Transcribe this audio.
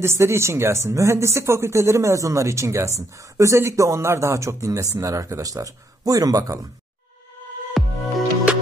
Mühendisleri için gelsin. Mühendislik fakülteleri mezunları için gelsin. Özellikle onlar daha çok dinlesinler arkadaşlar. Buyurun bakalım.